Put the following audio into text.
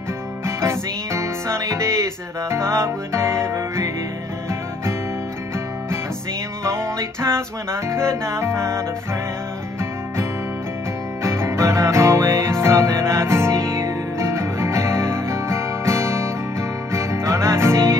I've seen sunny days that I thought would never end. I've seen lonely times when I could not find a friend. But I always thought that I'd see you again. Thought I'd see